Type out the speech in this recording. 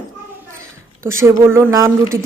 তো সে বলল নান রুটি।